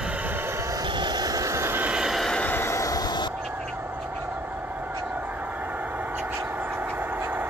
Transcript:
(no speech)